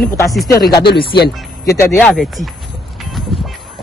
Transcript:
Pour t'assister, regarder le ciel. Je t'ai déjà averti.